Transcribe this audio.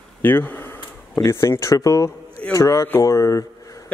You? What do you think? Triple truck or?